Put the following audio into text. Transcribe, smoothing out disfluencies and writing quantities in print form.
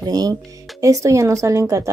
Esto ya no sale en catálogo.